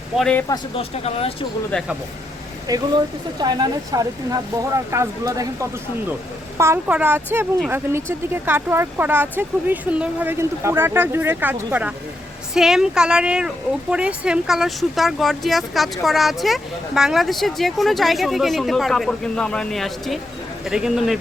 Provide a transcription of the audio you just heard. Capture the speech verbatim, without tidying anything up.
পরে এ পাশে দশটা কালার আসছে, ওগুলো দেখাবো। এগুলো হচ্ছে চায়না নেট, সাড়ে তিন হাত বহর, আর কাজগুলো দেখেন কত সুন্দর। পাল করা আছে এবং নিচের দিকে কাটওয়ার্ক করা আছে, খুবই সুন্দরভাবে কিন্তু পুরাটা জুড়ে কাজ করা। সেম কালারের উপরে সেম কালার সুতার গর্জিয়াস কাজ করা আছে। বাংলাদেশের যে কোনো জায়গা থেকে নিতে পারবেন। কাপড় কিন্তু আমরা নিয়ে আসছি। এটা কিন্তু।